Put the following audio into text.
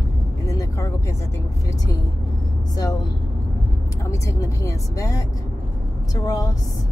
And then the cargo pants, I think, were 15. So I'll be taking the pants back to Ross.